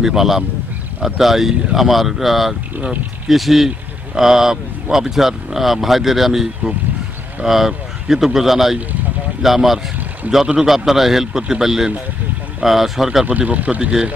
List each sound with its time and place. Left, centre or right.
0.0 s speech: centre
13.3 s speech: right